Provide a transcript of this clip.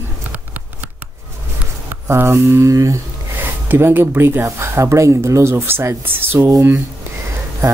Tipange break up applying the laws of surds. So.